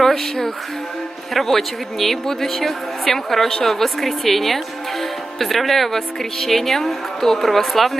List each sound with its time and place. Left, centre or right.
0.0 s a woman's voice: centre